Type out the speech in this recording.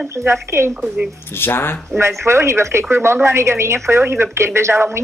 Já fiquei, inclusive. Já? Mas foi horrível. Eu fiquei com o irmão de uma amiga minha, foi horrível, porque ele beijava muito.